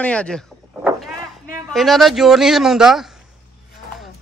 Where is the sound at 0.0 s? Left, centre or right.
Centre.